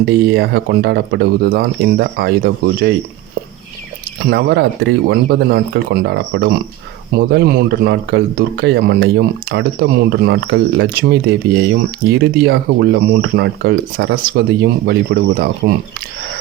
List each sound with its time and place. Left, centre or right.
0.0 s speech: right
4.2 s speech: right